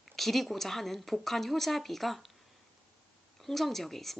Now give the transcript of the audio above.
기리고자 하는 복한 효자비가 홍성 지역에 있습니다.